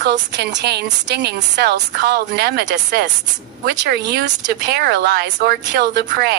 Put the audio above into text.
Contain stinging cells called nematocysts, which are used to paralyze or kill the prey.